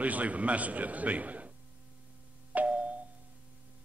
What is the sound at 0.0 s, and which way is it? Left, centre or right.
A man's voice, right.